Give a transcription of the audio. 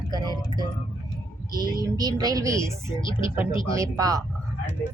இருக்கு. ஏ Indian railways, இப்படி பண்ணுறீங்களேப்பா.